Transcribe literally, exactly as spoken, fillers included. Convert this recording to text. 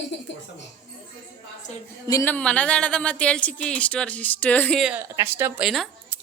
ನಿನ್ನ ಮನದಾಳದ ಮತ್ತೆ ಹೇಳ್ ಚಿಕ್ಕಿ, ಇಷ್ಟು ವರ್ಷ ಇಷ್ಟು ಕಷ್ಟ ಏನ.